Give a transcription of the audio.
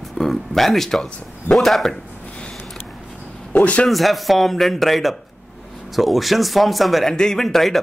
vanished also. Both happened. Oceans have formed and dried up. So oceans formed somewhere and they even dried up.